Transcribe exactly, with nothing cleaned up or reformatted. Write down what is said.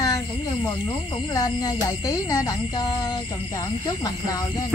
Cũng như mần nuống cũng lên vài ký nữa đặng cho tròn tròn chút mặc đồ cho.